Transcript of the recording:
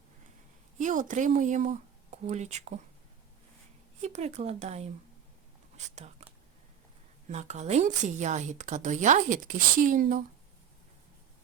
І отримуємо кулечку. І прикладаємо ось так. На калинці ягідка до ягідки щільно.